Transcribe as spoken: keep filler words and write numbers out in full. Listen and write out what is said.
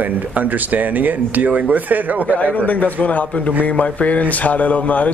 And understanding it and dealing with it or whatever. Yeah, I don't think that's going to happen to me. My parents had a love marriage.